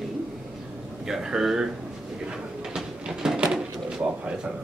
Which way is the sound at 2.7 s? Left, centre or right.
Centre.